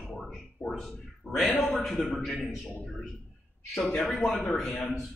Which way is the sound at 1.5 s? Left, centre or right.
Left.